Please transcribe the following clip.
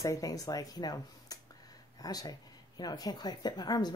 Say things like, you know, gosh, I can't quite fit my arms.